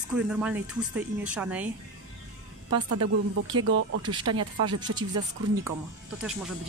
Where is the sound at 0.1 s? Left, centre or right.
Centre.